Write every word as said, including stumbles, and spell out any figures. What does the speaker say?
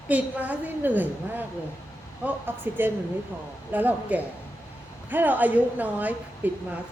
ปิดมาสนี่เหนื่อยมากเลย เพราะออกซิเจนมันไม่พอ แล้วเราแก่ ถ้าเราอายุน้อยปิดมาส